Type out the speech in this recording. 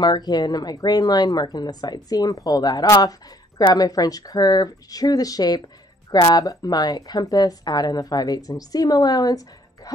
Mark in my grain line, mark in the side seam, pull that off, grab my French curve, true the shape, grab my compass, add in the 5/8 inch seam allowance,